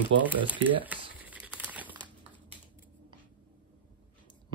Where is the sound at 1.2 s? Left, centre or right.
Centre.